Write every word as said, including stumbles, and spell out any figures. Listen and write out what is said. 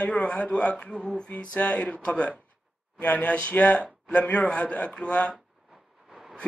يعهد أكله في سائر القبائل، يعني أشياء لم يعهد أكلها.